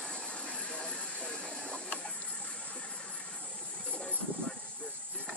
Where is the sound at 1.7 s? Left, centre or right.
Left.